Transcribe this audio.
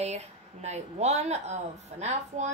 Night 1 of FNAF 1.